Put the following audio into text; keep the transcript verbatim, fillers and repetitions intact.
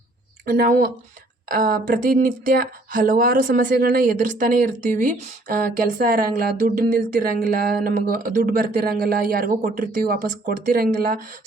ನಾವು ಪ್ರತಿನಿತ್ಯ ಹಲವಾರು ಸಮಸ್ಯೆಗಳನ್ನ ಎದುರಿಸ್ತಾನೆ ಇರ್ತೀವಿ. ಕೆಲಸ ಇರಂಗಿಲ್ಲ, ದುಡ್ಡು ನಿಲ್ತಿರಂಗಿಲ್ಲ, ನಮಗೆ ದುಡ್ಡು ಬರ್ತಿರಂಗಿಲ್ಲ, ಯಾರಿಗೋ ಕೊಟ್ಟಿರ್ತೀವಿ, ವಾಪಸ್ ಕೊಡ್ತಿರಂಗಿಲ್ಲ.